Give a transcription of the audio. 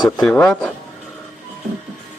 Вт.